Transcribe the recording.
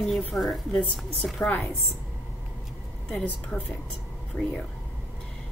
You for this surprise that is perfect for you.